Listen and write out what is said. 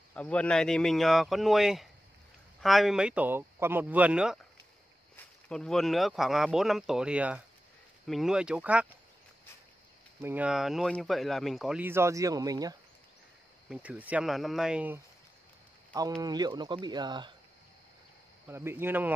Ở vườn này thì mình có nuôi hai mươi mấy tổ, còn một vườn nữa. Một vườn nữa khoảng 4-5 tổ thì mình nuôi chỗ khác. Mình nuôi như vậy là mình có lý do riêng của mình nhá. Mình thử xem là năm nay ong liệu nó có bị bị như năm ngoái.